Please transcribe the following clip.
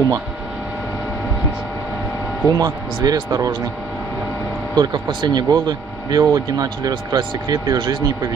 Пума. Пума – зверь осторожный. Только в последние годы биологи начали раскрывать секреты ее жизни и поведения.